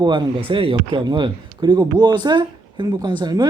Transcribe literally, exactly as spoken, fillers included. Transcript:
극복하는 것의 역경을, 그리고 무엇에? 행복한 삶을.